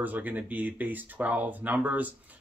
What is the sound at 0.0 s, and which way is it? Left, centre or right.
Speech, right.